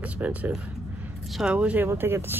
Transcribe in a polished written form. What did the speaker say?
Expensive. So I was able to get this.